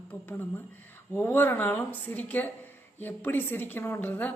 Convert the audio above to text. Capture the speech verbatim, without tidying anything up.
அப்பப்போ நம்ம ஒவ்வொரு நாளும் சிரிக்க எப்படி சிரிக்கணுன்றதை.